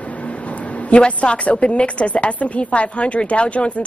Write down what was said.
U.S. stocks open mixed as the S&P 500, Dow Jones and